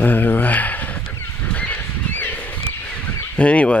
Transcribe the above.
Anyway,